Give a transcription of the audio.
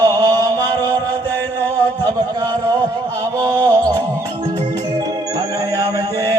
મારો હૃદયનો ધબકારો આવો અને આવજે.